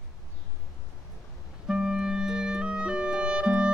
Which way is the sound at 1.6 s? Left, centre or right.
Centre.